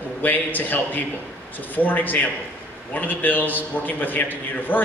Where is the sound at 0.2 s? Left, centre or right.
Left.